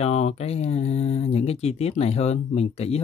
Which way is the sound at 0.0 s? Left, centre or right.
Left.